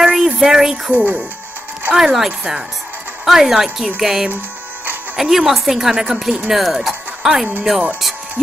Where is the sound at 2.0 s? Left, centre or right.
Centre.